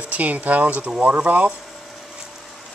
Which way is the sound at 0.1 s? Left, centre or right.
Right.